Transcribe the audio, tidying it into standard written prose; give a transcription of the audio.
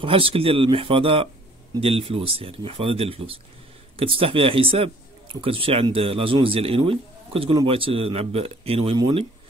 بحال الشكل ديال المحفظة ديال الفلوس، يعني المحفظة ديال الفلوس كتفتح فيها حساب وكتمشي عند l'agence ديال انوي وكتقول لهم بغيت نعبئ انوي Money.